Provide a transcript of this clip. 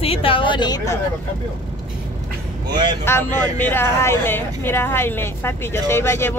Sí, está bonita. Bueno, amor, mira Jaime, mira Jaime. Papi, yo te iba a llevar.